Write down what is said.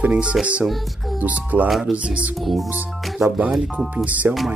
Diferenciação dos claros e escuros, trabalhe com o pincel